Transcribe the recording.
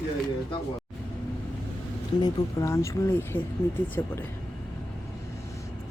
লেবু গ্রান শুনলেই খেয়ে নিতে ইচ্ছে করে।